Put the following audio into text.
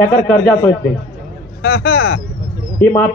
एकर कर्जा सोच दे। ई।